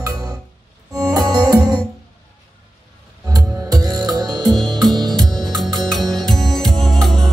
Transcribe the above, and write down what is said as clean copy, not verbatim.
(no speech)